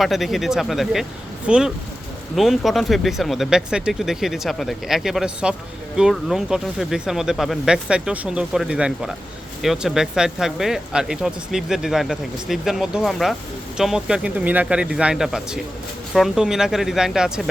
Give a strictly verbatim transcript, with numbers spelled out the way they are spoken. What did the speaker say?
পার্টটা দেখিয়ে দিচ্ছি আপনাদেরকে, ফুল লোন কটন ফেব্রিক্সের মধ্যে। ব্যাক সাইডটা একটু দেখিয়ে দিচ্ছি আপনাদেরকে, একেবারে soft pure loan cotton ফেব্রিক্সের মধ্যে পাবেন। ব্যাক সাইডটাও সুন্দর করে ডিজাইন করা। এ হচ্ছে ব্যাক সাইড থাকবে, আর এটা হচ্ছে স্লিভসের ডিজাইনটা থাকবে। স্লিভসের মধ্যেও আমরা চমৎকার কিন্তু মিনাকারি ডিজাইনটা পাচ্ছি। ফ্রন্টও মিনাকারি ডিজাইনটা আছে।